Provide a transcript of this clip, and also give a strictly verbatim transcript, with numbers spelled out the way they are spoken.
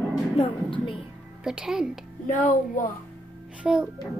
No, it's me. Pretend. No. So.